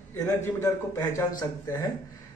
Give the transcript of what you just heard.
Energy meter को पहचान सकते हैं।